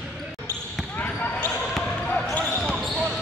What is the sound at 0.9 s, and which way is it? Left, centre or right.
Basketball bounce, centre.